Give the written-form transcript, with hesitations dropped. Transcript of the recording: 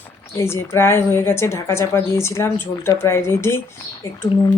এই যে প্রায় হয়ে গেছে, ঢাকা চাপা দিয়েছিলাম, ঝোলটা প্রায় রেডি। একটু নুন।